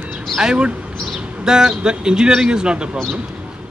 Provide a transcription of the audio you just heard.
The engineering is not the problem.